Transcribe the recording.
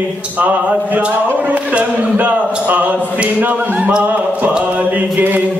ಆದ್ಯಾವ್ರು ತಂದ ಆಸ್ತಿ ನಮ್ಮ ಪಾಲಿಗೆ.